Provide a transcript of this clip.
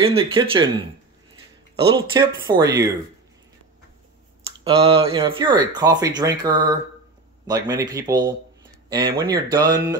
In the kitchen, a little tip for you. If you're a coffee drinker, like many people, and when you're done